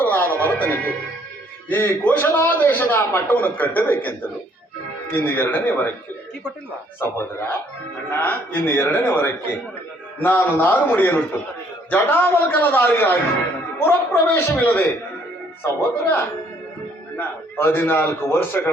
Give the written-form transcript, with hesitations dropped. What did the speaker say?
ಭರತನಿಗೆ ಈ ಕೋಶಲಾದೇಶದ ಪಟ್ಟವನ್ನು ಕಟ್ಟಬೇಕೆಂತಲೂ ಇನ್ನು ಎರಡನೇ ವರಕ್ಕೆ ಸಹೋದರ, ಅಣ್ಣ, ಇನ್ನು ಎರಡನೇ ವರಕ್ಕೆ ನಾನು ನಾರುಮುಡಿಯನ್ನುಟ್ಟು ಜಟಾವಲ್ಕಲಧಾರಿಯಾಗಿ ಪುರಪ್ರವೇಶವಿಲ್ಲದೆ ಸಹೋದರ 14 ವರ್ಷಗಳ.